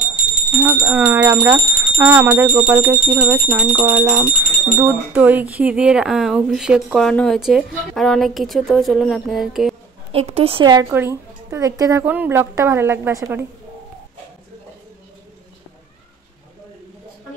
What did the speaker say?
আর আমরা আমাদের গোপালকে কিভাবে স্নান করালাম, দুধ দই ঘি দিয়ে অভিষেক করানো হয়েছে, আর অনেক কিছু। তো চলুন আপনাদেরকে একটু শেয়ার করি। তো দেখতে থাকুন, ব্লগটা ভালো লাগবে আশা করি।